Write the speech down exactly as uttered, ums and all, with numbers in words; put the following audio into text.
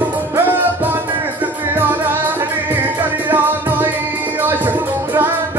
اے بن دتیا رہنی دریا نائی عاشق۔